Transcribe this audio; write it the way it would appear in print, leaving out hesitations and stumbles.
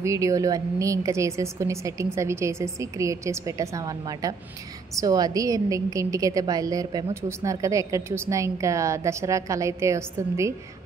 వీడియోలు అన్నీ ఇంకా చేసేసుకుని సెట్టింగ్స్ అవి చేసేసి క్రియేట్ చేసి పెట్టేసాం అనమాట. సో అది అండ్ ఇంక ఇంటికైతే బయలుదేరిపోయాము. చూస్తున్నారు కదా, ఎక్కడ చూసినా ఇంకా దసరా కళ అయితే వస్తుంది.